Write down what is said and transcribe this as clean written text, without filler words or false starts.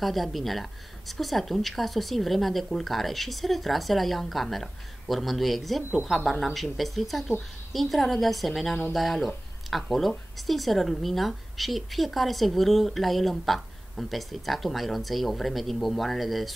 De-a binelea. Spuse atunci că a sosit vremea de culcare și se retrase la ea în cameră. Urmându-i exemplu, Habarnam și împestrițatul intrară de asemenea în odaia lor. Acolo stinseră lumina și fiecare se vârâ la el în pat. Împestrițatul mai ronțăi o vreme din bomboanele de